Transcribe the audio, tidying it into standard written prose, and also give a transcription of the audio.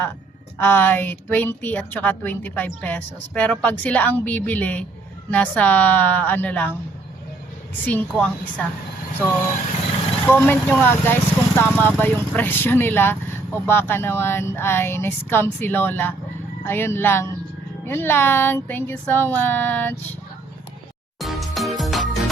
Ay 20 at saka 25 pesos. Pero pag sila ang bibili, nasa ano lang, 5 ang isa. So, comment nyo nga guys kung tama ba yung presyo nila o baka naman ay na-scam si Lola. Ayun lang. Yun lang. Thank you so much.